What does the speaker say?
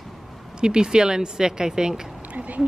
He'd be feeling sick, I think. I think.